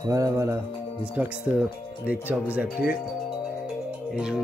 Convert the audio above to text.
Voilà, voilà. J'espère que cette lecture vous a plu. Et je vous